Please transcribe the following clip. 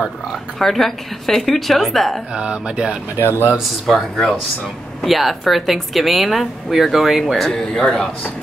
Hard Rock. Hard Rock Cafe. Who chose that? My dad. My dad loves his bar and grill, so. Yeah, for Thanksgiving, we are going where? To Yard House.